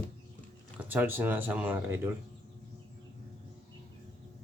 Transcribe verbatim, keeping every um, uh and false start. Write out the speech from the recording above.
Ka-charge na na sa mga ka-idol.